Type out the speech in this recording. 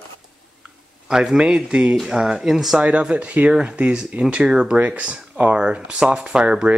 I've made the inside of it here. These interior bricks are soft fire brick.